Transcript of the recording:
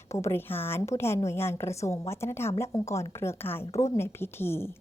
ผู้บริหารผู้แทนหน่วยงานกระทรวงวัฒนธรรมและองค์กรเครือข่ายร่วมในพิธี